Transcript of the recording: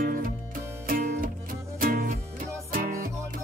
Los amigos.